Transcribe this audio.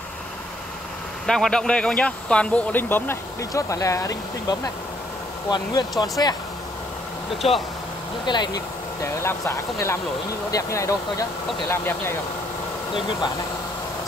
Đang hoạt động đây các bác nhá. Toàn bộ đinh bấm này, đinh chốt bản là đinh bấm này, còn nguyên tròn xoe. Được chưa? Những cái này thì để làm giả không thể làm nổi như nó đẹp như này đâu các bác nhá, không thể làm đẹp như này được. Đây nguyên bản này.